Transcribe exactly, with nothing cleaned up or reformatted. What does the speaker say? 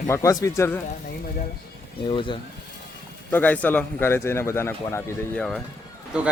બકવાસ picture છે. નહીં મજા. એવું છે. તો ગાઈસ, ચલો ઘરે જઈને બધાને કોન આપી દઈએ હવે. તો.